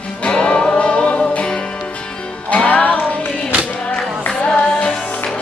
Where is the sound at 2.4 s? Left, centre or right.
Left.